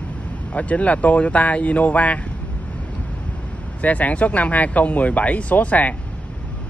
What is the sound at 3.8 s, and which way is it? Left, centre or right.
Speech, left.